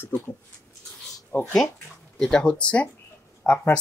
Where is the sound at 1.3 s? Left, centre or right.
Left.